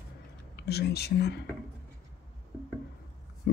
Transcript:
Женщина.